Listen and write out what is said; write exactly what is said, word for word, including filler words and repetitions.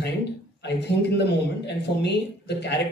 I think in the moment, and for me, the character.